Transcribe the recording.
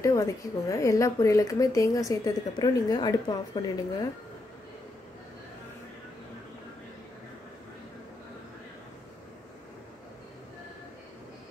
வதக்கிக்கோங்க. எல்லா பொரியலுக்குமே தேங்காய் சேர்த்ததுக்கப்புறம் நீங்கள் அடுப்பு ஆஃப் பண்ணிவிடுங்க.